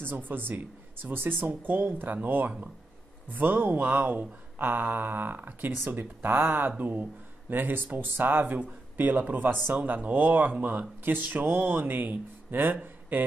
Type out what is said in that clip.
Precisam fazer? Se vocês são contra a norma, vão aquele seu deputado, né, responsável pela aprovação da norma, questionem, né?